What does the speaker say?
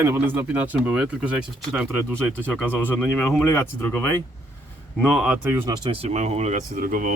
Bo one z napinaczem były, tylko że jak się wczytałem trochę dłużej, to się okazało, że one nie mają homologacji drogowej. No a te już na szczęście mają homologację drogową.